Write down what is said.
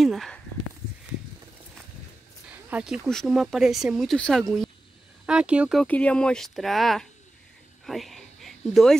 Aqui costuma aparecer muito saguinho. Aqui o que eu queria mostrar. Ai, dois.